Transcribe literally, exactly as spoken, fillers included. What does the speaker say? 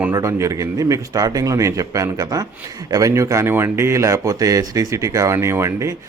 ఉండడం జరిగింది. మీకు స్టార్టింగ్లో నేను చెప్పాను కదా, అవెన్యూ కానివ్వండి, లేకపోతే శ్రీ సిటీ కానివ్వండి.